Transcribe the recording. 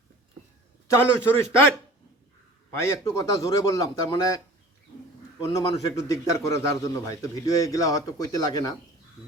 চালু শুরু স্টার্ট। ভাই একটু কথা জোরে বললাম, তার মানে অন্য মানুষ একটু দিকদার করে যার জন্য ভাই। তো ভিডিও এগুলা হয়তো কইতে লাগে না।